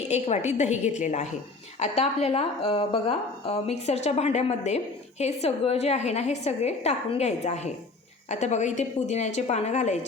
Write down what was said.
एक वाटी दही घेतलेलं आहे. आता आपल्याला बघा मिक्सरच्या भांड्यामध्ये हे सगळं जे आहे ना हे सगळे टाकून घ्यायचं आहे. आता बघा इथे पुदिन्याचे पानं घालायचे.